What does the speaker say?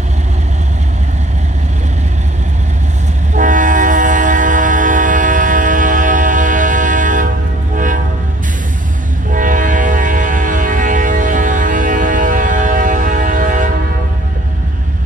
(no speech)